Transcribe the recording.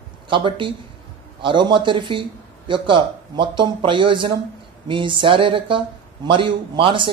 కాబట్టి అరోమాథెరపీ యొక్క మొత్తం ప్రయోజనం మీ శారీరక మరియు మానసిక.